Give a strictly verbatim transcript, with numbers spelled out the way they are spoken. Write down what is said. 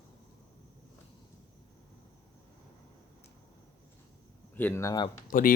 เห็นนะครับ พอดี